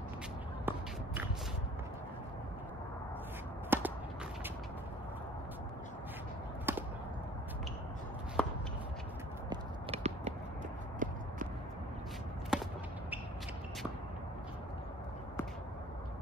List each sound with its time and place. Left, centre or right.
0.7 s walk: centre
3.7 s whip: centre
6.7 s chop: centre
8.4 s shuffle: centre
9.5 s a sound: centre
11.0 s walk: right
12.5 s a sound: centre